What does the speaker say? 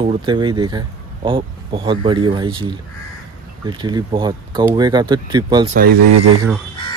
उड़ते हुए ही देखा है और बहुत बड़ी है भाई चील, लिटरली बहुत। कौवे का तो ट्रिपल साइज है ये, देख रहे हो।